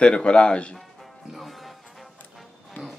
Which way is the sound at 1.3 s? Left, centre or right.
Centre.